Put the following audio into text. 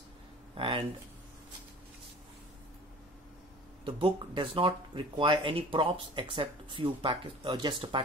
And the book does not require any props except few packets, just a packet.